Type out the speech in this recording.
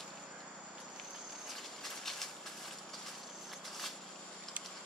(no speech)